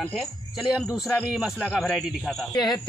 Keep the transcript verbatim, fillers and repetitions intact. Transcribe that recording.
है। चलिए हम दूसरा भी मसाला का वैरायटी दिखाता हूँ। ये है।